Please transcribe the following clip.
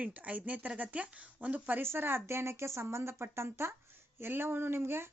5ನೇ ತರಗತಿಯ ಒಂದು ಪರಿಸರ ಅಧ್ಯಯನಕ್ಕೆ ಸಂಬಂಧಪಟ್ಟಂಥ ಎಲ್ಲವನ್ನು ನಿಮಗೆ.